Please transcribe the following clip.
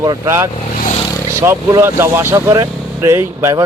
বড় ট্রাক সবগুলো যাওয়া আসা করে। এই বাইপাস।